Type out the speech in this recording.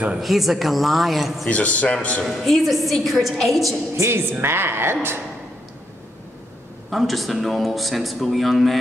He's a Goliath. He's a Samson. He's a secret agent. He's mad. I'm just a normal, sensible young man.